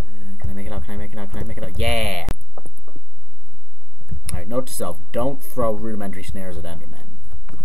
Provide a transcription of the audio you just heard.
Can I make it out? Can I make it out? Can I make it out? Yeah! Alright, note to self, don't throw rudimentary snares at Endermen.